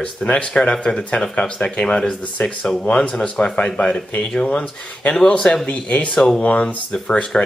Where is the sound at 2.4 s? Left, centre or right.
Left.